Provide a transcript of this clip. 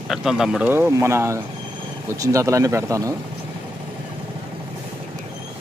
పెడతాను తమ్ముడు, మన వచ్చిన జతలన్నీ పెడతాను.